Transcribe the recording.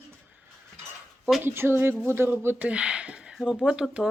Поки чоловік буде робити роботу, то